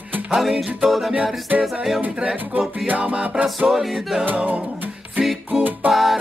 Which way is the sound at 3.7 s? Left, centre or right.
Centre.